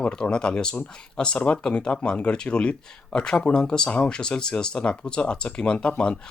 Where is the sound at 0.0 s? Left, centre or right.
Centre.